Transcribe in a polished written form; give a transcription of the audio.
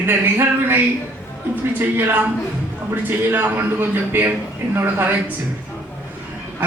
இந்த நிகழ்வினை இப்படி செய்யலாம் அப்படி செய்யலாம் என்று கொஞ்சம் பேர் என்னோட கதைச்சு.